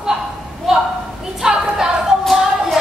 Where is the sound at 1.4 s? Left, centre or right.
Centre.